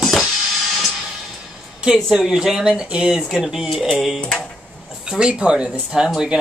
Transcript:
Okay, so your jammin' is going to be a three-parter this time. We're going